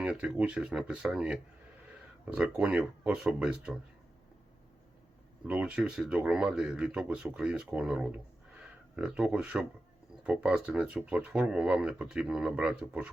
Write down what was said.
Прийняти участь в написанні законів особисто, долучившись до громади "Літопис українського народу". Для того, щоб попасти на цю платформу, вам не потрібно набрати в